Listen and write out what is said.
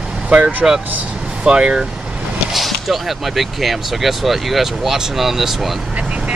Fire trucks, fire. Don't have my big cam, so guess what? You guys are watching on this one.